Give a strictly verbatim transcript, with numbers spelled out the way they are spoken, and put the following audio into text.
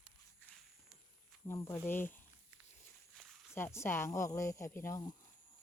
ยังบ่ได้ สะสางออกเลยค่ะพี่น้อง